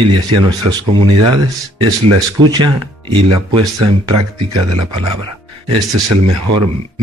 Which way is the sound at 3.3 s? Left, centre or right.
Right.